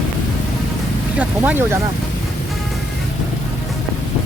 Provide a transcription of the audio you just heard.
비가 더 많이 오잖아.